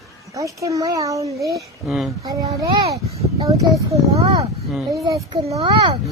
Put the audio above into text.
First ఏమో ఉంది. అరే అరే లవ్ చేసుకున్నా, పెళ్లి చేసుకున్నా.